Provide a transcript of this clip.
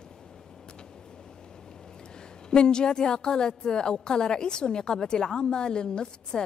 من جهتها قال رئيس النقابة العامة للنفط.